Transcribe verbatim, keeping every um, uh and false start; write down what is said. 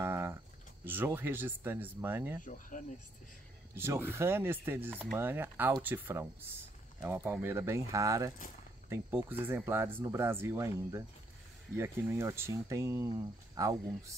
Johannestismania Johannestenismania altifrons. É uma palmeira bem rara, tem poucos exemplares no Brasil ainda. E aqui no Inhotim tem alguns.